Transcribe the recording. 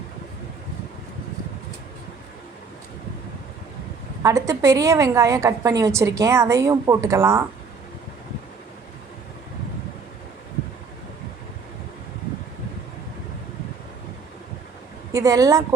அடுத்து பெரிய வெங்காயம் கட் பண்ணி வச்சுருக்கேன், அதையும் போட்டுக்கலாம். இதெல்லாம்.